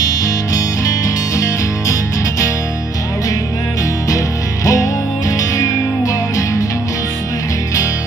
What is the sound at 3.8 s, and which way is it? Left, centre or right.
Music, left.